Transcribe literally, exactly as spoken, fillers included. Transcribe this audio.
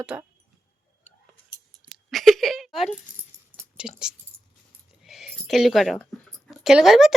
তো খেলু করো, খেলু করবে তো।